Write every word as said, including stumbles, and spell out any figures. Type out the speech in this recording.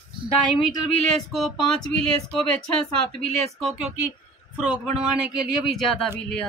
ढाई मीटर भी ले सको, पाँच भी ले सको, छः सात भी ले सको, क्योंकि फ्रॉक बनवाने के लिए भी ज़्यादा भी ले।